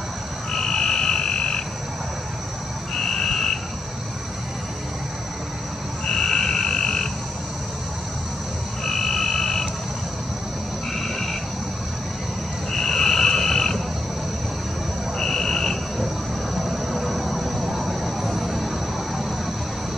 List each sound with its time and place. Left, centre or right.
0.5 s frog: centre
2.9 s frog: centre
6.0 s frog: left
8.8 s frog: centre
12.7 s frog: centre
15.1 s a sound: centre
16.5 s vehicle: centre